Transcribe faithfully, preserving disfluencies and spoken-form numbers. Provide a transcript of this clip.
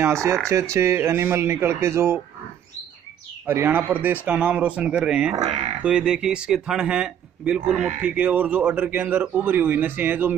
यहाँ से अच्छे अच्छे एनिमल निकल के जो हरियाणा प्रदेश का नाम रोशन कर रहे हैं। तो ये देखिए इसके थन हैं बिल्कुल मुट्ठी के, और जो अडर के अंदर उभरी हुई नसें हैं जो।